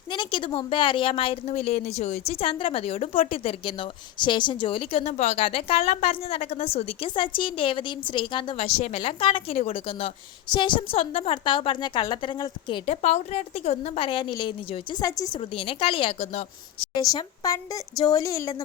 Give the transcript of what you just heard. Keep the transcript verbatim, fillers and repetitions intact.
നിനക്കിത് മുമ്പേ അറിയാമായിരുന്നുവില്ലേ എന്ന് ചോദിച്ച് ചന്ദ്രമതിയോടും പൊട്ടിത്തെറിക്കുന്നു. ശേഷം ജോലിക്കൊന്നും പോകാതെ കള്ളം പറഞ്ഞു നടക്കുന്ന ശ്രുതിക്ക് സച്ചിയും രേവതിയും ശ്രീകാന്തും വർഷയുമെല്ലാം കണക്കിന് കൊടുക്കുന്നു. ശേഷം സ്വന്തം ഭർത്താവ് പറഞ്ഞ കള്ളത്തരങ്ങൾ കേട്ട് പൗഡറേടത്തേക്ക് ഒന്നും പറയാനില്ലേ എന്ന് ചോദിച്ച് സച്ചി ശ്രുതിനെ കളിയാക്കുന്നു. ശേഷം പണ്ട് ജോലിയില്ലെന്ന്.